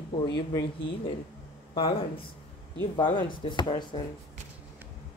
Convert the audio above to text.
You bring healing, balance. You balance this person.